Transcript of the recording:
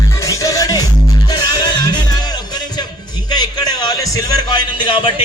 ఇంకొకటి, అందరు ఆగాలి, ఆగాలి, ఆగాలి, ఒక్క నిమిషం. ఇంకా ఎక్కడ కావాలి? సిల్వర్ కాయిన్ ఉంది కాబట్టి.